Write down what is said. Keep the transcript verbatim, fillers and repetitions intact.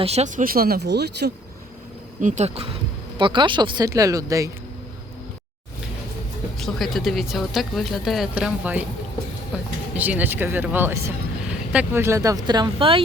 А зараз вийшла на вулицю. Ну так, поки що все для людей. Слухайте, дивіться, отак виглядає трамвай. Ой, жіночка вірвалася. Так виглядав трамвай.